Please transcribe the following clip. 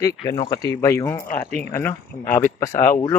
Ganun katibay yung ating ano, umabit pa sa ulo.